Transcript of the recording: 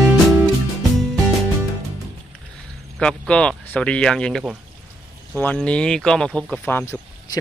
ครับก็สวัสดียามเย็นครับผม วันนี้ก็มาพบกับฟาร์มสุขเช่น